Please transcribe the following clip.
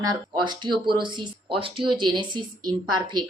Osteoporosis, osteogenesis imperfect.